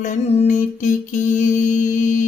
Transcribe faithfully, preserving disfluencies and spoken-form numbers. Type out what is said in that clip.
లన్నిటికీ.